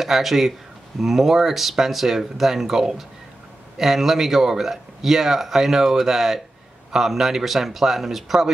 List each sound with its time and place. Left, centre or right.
0.0 s speech: centre